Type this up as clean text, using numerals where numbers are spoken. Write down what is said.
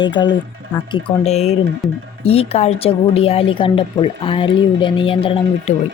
കൈകൾ നക്കിക്കൊണ്ടേയിരുന്നു. ഈ കാഴ്ച കൂടി ആലി കണ്ടപ്പോൾ ആലിയുടെ നിയന്ത്രണം വിട്ടുപോയി.